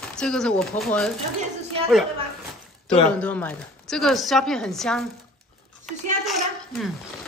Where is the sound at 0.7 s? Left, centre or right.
Left.